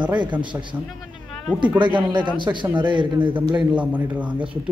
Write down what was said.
நிறைய கன்ஸ்ட்ரக்ஷன். ஊட்டி கொடைக்கானலில் கன்ஸ்ட்ரக்ஷன் நிறைய இருக்குன்னு கம்ப்ளைண்ட்லாம் பண்ணிட்டு இருக்காங்க. சுற்றி.